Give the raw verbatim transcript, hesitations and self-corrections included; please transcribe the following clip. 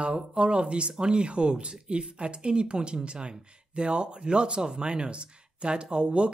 Now, all of this only holds if at any point in time there are lots of miners that are working.